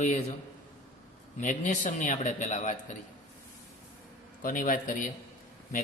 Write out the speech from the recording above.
જોઈએ જો મેગ્નેશિયમની આપણે પહેલા વાત કરીએ. કોની વાત કરીએ?